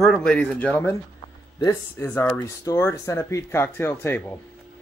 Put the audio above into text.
Heard of, ladies and gentlemen, this is our restored Centipede cocktail table.